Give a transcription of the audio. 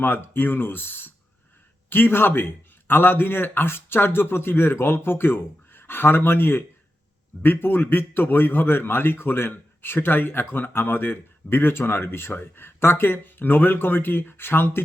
ইউনূস কিভাবে আলাদিনের আশ্চর্য প্রতিভের গল্পকেও হার মানিয়ে বিপুল বিত্ত বৈভবের মালিক হলেন, সেটাই এখন আমাদের বিবেচনার বিষয়। তাকে নোবেল কমিটি শান্তি।